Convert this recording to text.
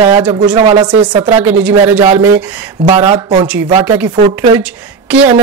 आया जब गुजरांवाला से 17 के निजी मैरिज हॉल में बारात पहुंची। वाकया की फुटेज KNN।